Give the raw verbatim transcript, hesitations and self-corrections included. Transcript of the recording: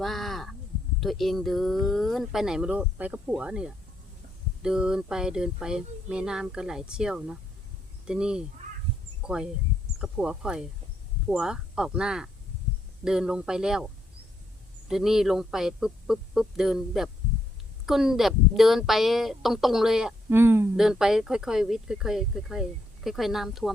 ว่าตัวเองเดินไปไหนไม่รู้ไปกับผัวเนี่ย เดินไปเดินไปแม่น้ำก็ไหลเชี่ยวเนาะ ทีนี้ ข่อยกับผัวข่อย ผัวออกหน้า เดินลงไปแล้ว เดี๋ยวนี้ลงไปปุ๊บปุ๊บปุ๊บเดินแบบ คนแบบเดินไปตรงๆเลยอะ อืม เดินไปค่อยๆวิทย์ค่อยๆค่อยๆค่อยๆน้ำท่วม